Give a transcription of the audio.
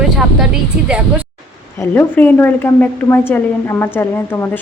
সাপটা দিয়েছি দেখো। Hello friend, welcome back to my channel. আমার চ্যানেলে তোমাদের।